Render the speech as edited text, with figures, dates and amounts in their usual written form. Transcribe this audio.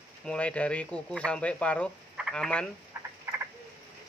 Mulai dari kuku sampai paruh aman.